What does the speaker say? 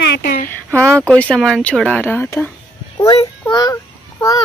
हाँ, कोई सामान छोड़ा रहा था। कोई।